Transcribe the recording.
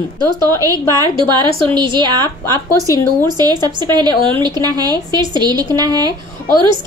दोस्तों एक बार दोबारा सुन लीजिए आप। आपको सिंदूर से सबसे पहले ओम लिखना है, फिर श्री लिखना है और उसके